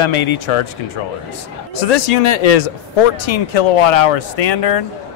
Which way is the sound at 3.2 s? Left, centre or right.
Left.